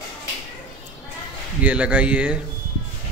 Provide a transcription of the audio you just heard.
ये लगाइए।